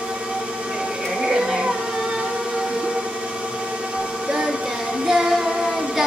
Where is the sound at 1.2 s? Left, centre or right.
Centre.